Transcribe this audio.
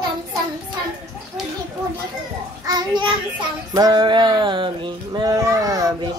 Sam, sam, sam. Pudi, pudi. Am, sam, Marabi, marabi.